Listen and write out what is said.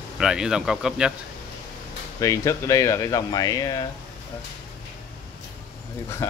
Là những dòng cao cấp nhất. Về hình thức đây là cái dòng máy.